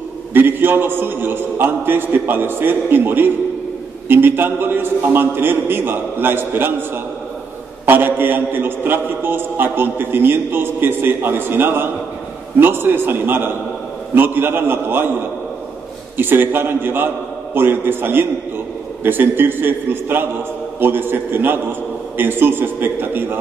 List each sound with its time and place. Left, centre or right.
0.3 s a man's voice: right
7.8 s a man's voice: right
16.2 s a man's voice: right